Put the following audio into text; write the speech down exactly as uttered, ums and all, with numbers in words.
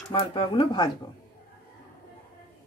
মালপোয়াগুলো ভাজবো।